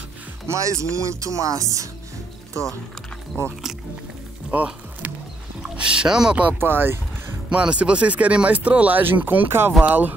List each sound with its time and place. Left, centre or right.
0.5 s speech: right
3.3 s speech: centre
4.5 s music: centre
5.9 s speech: centre
6.6 s speech: right
7.4 s speech: centre